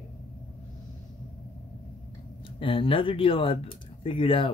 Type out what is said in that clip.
And another deal I've figured out